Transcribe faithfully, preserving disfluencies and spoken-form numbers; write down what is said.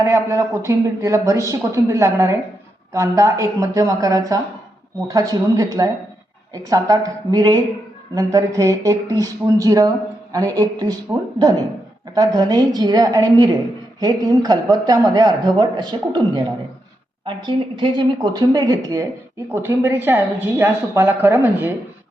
आपल्याला कोथिंबीर, तिला बरीचशी कोथिंबीर लागणार आहे. कांदा एक मध्यम आकाराचा मोठा चिरून घेतला आहे, एक सात आठ मिरे, नंतर इथे एक टीस्पून जिरं आणि एक टीस्पून धने. आता धने, जिरं आणि मिरे हे तीन खलबत्त्यामध्ये अर्धवट असे कुटून घेणार आहे. आणखीन इथे जी मी कोथिंबीर घेतली आहे ती कोथिंबीरीच्या ऐवजी या सुपाला खरं म्हणजे.